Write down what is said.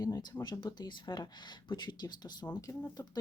Це може бути і сфера почуттів стосунків, ну, тобто.